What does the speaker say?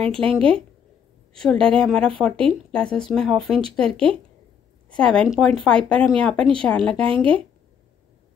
लेंगे। शोल्डर है हमारा 14 प्लस उसमें हाफ इंच करके 7.5 पर हम यहाँ पर निशान लगाएंगे।